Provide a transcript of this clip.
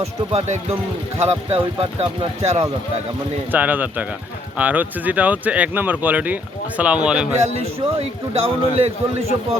নষ্ট পাট একদম খারাপটা, ওই পাটটা আপনার 4000 টাকা, মানে 4000 টাকা। আর হচ্ছে যেটা হচ্ছে 1 নম্বর কোয়ালিটি। আসসালামু আলাইকুম ভাই। 4200, একটু ডাউন হলে 4100।